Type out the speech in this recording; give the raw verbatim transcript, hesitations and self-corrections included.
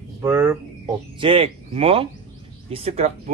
Verb object mo gisik.